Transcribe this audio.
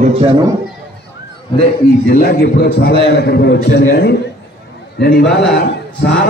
వచ్చాను. అదే ఈ జిల్లాకి ఎప్పుడో చాలా ఏళ్ళ క్రితం వచ్చాను, కానీ నేను ఇవాళ చాలా.